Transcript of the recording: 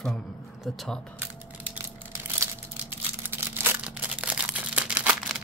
From the top.